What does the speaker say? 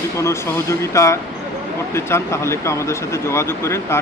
কোনো সহযোগিতা করতে চান তাহলে একটু আমাদের সাথে যোগাযোগ করেন। তার।